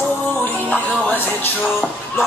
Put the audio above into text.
Ooh, these niggas wasn't true.